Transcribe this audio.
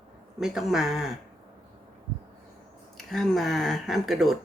ไม่ต้องมา ห้ามมา ห้ามกระโดด